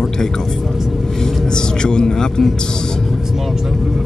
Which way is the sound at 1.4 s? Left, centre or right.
Left.